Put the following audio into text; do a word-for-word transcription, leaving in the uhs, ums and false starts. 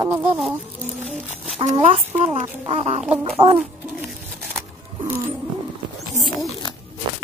Ni dire pang last nga lap para lig-on. Mm. See?